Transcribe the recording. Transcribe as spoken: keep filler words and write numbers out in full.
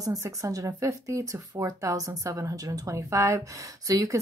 six hundred fifty to four thousand seven hundred twenty-five. So you can